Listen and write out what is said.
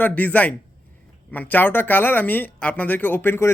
Design মানে চারটা colour আমি আপনাদেরকে ওপেন করে।